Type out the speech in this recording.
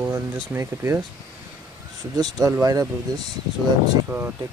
And just make a pierce. So just I'll wire up with this so that take.